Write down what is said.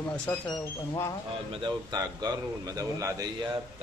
بمقاساتها وبانواعها. المداوي بتاع الجر والمداوي العادية.